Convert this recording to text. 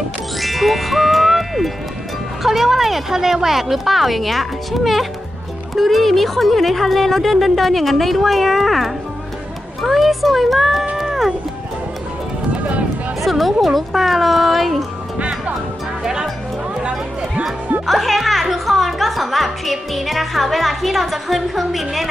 ทุกคน เขาเรียกว่าอะไรอะทะเลแหวกหรือเปล่าอย่างเงี้ยใช่ไหม ดูดิมีคนอยู่ในทะเลแล้วเดินเดินเดินอย่างนั้นได้ด้วยอะ เฮ้ยสวยมาก สุดลูกหูลูกตาเลย โอเคค่ะทุกคนก็สำหรับทริปนี้เนี่ยนะคะ เวลาที่เราจะขึ้นเครื่องบินเนี่ย